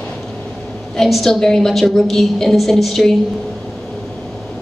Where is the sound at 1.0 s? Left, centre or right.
Centre.